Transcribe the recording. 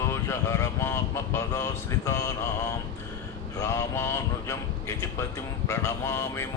దోషహరమాత్మపదాశ్రితానాం Ramanujam యతిపతిం ప్రణమామి.